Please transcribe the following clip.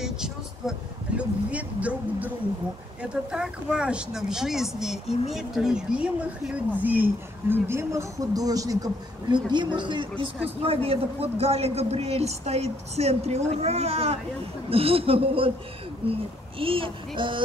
Чувство любви друг к другу. Это так важно в жизни, иметь любимых людей, любимых художников, любимых искусствоведов. Вот Галя Габриэль стоит в центре. Ура! Вот. И